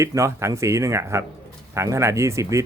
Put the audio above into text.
ตรเนาะถังสีหนึ่งอะครับถังขนาด 20 ลิตร